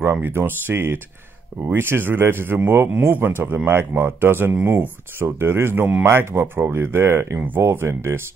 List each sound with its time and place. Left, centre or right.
0.2 s speech: right
7.3 s speech: right